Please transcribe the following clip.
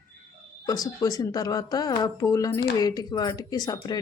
పసుపు పూసిన తర్వాత పూలని వేటికి వాటికి సపరేట్.